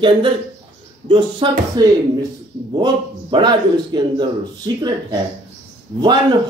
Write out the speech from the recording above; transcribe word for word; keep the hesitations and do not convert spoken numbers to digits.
के अंदर जो सबसे बहुत बड़ा जो इसके अंदर सीक्रेट है, वन।